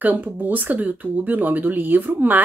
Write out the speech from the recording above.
Campo busca do YouTube, o nome do livro,